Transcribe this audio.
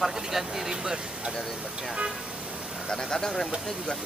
Parkir diganti reimburse. Ada reimburse-nya. Nah, kadang-kadang reimburse-nya juga.